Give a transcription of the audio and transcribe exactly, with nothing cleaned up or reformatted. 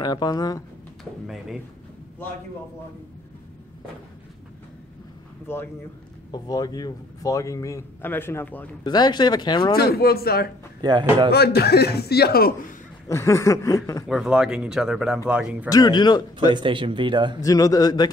App on that? Maybe. Vlog you while vlogging. I'm vlogging you. I'll vlog you, vlogging me. I'm actually not vlogging. Does that actually have a camera on it? Dude, World Star. Yeah, it does. Oh, it does. Yo. We're vlogging each other, but I'm vlogging from Dude, you know PlayStation Vita. Do you know that that